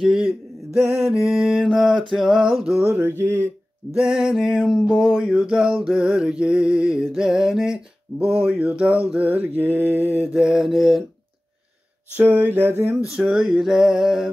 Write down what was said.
Gidenin atı aldır gidenin boyu daldır gidenin boyu daldır gidenin. Söyledim söyle.